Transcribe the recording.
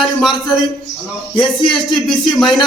మారుస్తుంది. SC, ST, BC, minority.